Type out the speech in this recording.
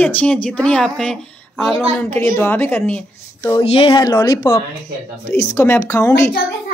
अच्छी हैं जितनी आप कहें। आप लोगों ने उनके लिए दुआ भी करनी है। तो ये है लॉलीपॉप, तो इसको मैं अब खाऊंगी।